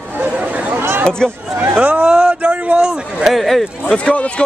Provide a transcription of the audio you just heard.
Let's go. Oh, dirty wall. Hey, hey, let's go, let's go.